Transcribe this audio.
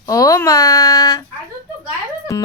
ও মা।